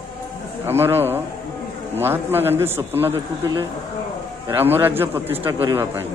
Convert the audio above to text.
ଆମର ମହାତ୍ମା ଗାନ୍ଧୀ ସ୍ୱପ୍ନ ଦେଖୁଥିଲେ ରାମରାଜ୍ୟ ପ୍ରତିଷ୍ଠା କରିବା ପାଇଁ।